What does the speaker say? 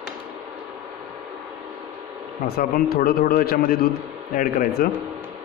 असं आपण थोडं थोडं याच्यामध्ये दूध ॲड करायचं.